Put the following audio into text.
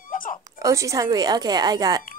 Oh, she's hungry. Okay, I got.